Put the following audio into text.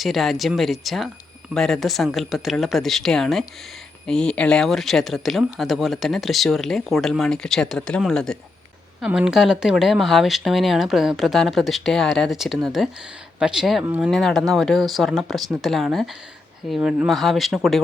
രാജ്യം ഭരിച്ച ഭരതസങ്കല്പത്തിലുള്ള പ്രതിഷ്ഠയാണ് ഈ എളയാവൂർ ക്ഷേത്രത്തിലും അതുപോലെ തന്നെ തൃശ്ശൂരിലെ കൂടൽമാണിക്യ ക്ഷേത്രത്തിലുമുള്ളത്. മുൻകാലത്ത് ഇവിടെ മഹാവിഷ്ണുവിനെയാണ് പ്രധാന പ്രതിഷ്ഠയായി ആരാധിച്ചിരുന്നത്. പക്ഷേ മുന്നേ നടന്ന ഒരു സ്വർണ്ണ പ്രശ്നത്തിലാണ് ഈ മഹാവിഷ്ണു.